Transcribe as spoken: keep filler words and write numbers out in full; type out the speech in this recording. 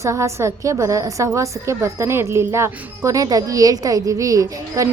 ಸಾಹಸಕ್ಕೆ ಬರ ಸಹವಾಸಕ್ಕೆ ಬರ್ತಾನೆ ಇರಲಿಲ್ಲ. ಕೊನೆಯದಾಗಿ ಹೇಳ್ತಾ ಇದ್ದೀವಿ.